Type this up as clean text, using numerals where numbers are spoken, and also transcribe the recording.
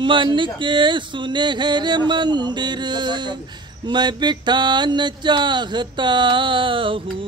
मन के सुनहरे मंदिर मैं बिठाना चाहता हूँ।